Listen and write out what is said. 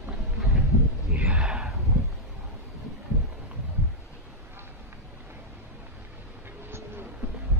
Yeah.